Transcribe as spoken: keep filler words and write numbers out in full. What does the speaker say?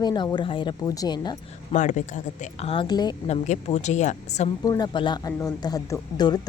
ನಾವು ರಾಯರ ಪೂಜೆಯನ್ನು ಮಾಡಬೇಕಾಗತ್ತೆ. ಆಗಲೇ ನಮಗೆ ಪೂಜೆಯ ಸಂಪೂರ್ಣ ಫಲ ಅನ್ನುವಂತಹದ್ದು ದೊರೆತು.